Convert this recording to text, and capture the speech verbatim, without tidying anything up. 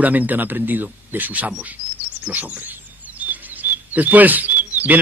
Seguramente han aprendido de sus amos, los hombres. Después viene